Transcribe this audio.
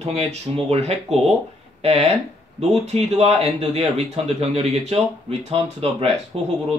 통해 주목을 했고 and noted와 and 뒤에 returned 병렬이겠죠? Return to the breath, 호흡으로.